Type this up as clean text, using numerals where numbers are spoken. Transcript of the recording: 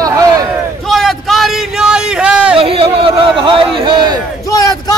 है। जो अधिकारी न्यायी है वही हमारा भाई है। जो अधिकारी।